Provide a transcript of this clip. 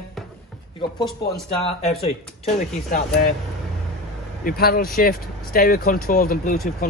You've got push button start, sorry, turn the key start there. Your paddle shift, stereo controls and Bluetooth.